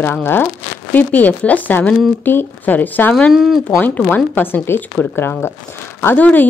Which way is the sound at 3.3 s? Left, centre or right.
Centre.